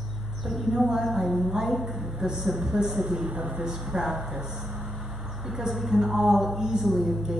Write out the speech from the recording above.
But you know what? I like the simplicity of this practice because we can all easily engage.